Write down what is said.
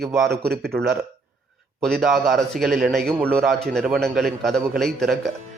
இவ்வாறு குறிப்பிட்டுள்ளார். புதிதாக அரசியலில் இணையும் உள்ளூராட்சி நிறுவனங்களின் கதவுகளை திறக்க